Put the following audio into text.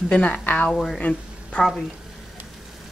Been an hour and probably.